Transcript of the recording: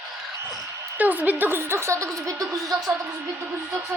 9 1999 1999 1999.